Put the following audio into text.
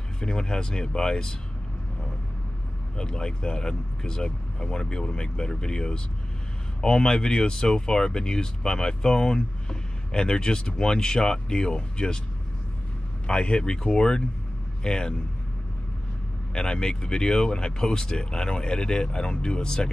If anyone has any advice, I'd like that, because I want to be able to make better videos. All my videos so far have been used by my phone, and they're just a one-shot deal. Just I hit record and I make the video and I post it, and I don't edit it. I don't do a second.